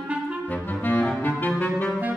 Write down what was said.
(no speech)